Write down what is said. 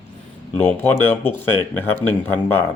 หลวงพ่อเดิมปลุกเสกนะครับ1,000 บาท